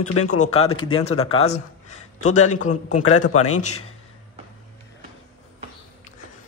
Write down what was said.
Muito bem colocada aqui dentro da casa. Toda ela em concreto aparente.